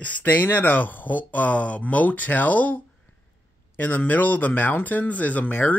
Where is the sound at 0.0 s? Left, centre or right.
Left.